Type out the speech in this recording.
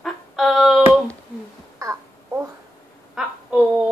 Uh-oh. Uh-oh. Uh-oh.